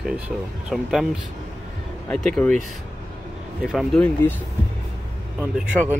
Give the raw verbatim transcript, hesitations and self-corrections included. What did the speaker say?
Okay, so sometimes I take a risk. If I'm doing this on the truck.